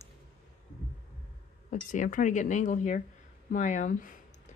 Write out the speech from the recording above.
Let's see, I'm trying to get an angle here. My